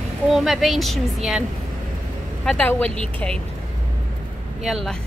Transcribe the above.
وما باينش مزيان. هذا هو اللي كاين. يلا.